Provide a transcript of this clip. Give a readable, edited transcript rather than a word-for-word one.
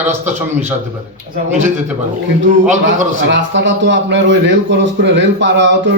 রাস্তার সঙ্গে মিশাতে পারে, মিশে যেতে পারে, কিন্তু অল্প খরচে। রাস্তাটা তো আপনার ওই রেল ক্রস করে রেল পার হওয়া তো।